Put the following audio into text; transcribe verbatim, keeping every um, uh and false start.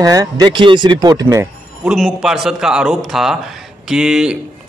हैं, देखिए इस रिपोर्ट में। पूर्व मुख्य पार्षद का आरोप था कि।